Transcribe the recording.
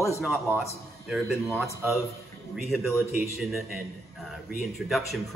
All is not lost. There have been lots of rehabilitation and reintroduction.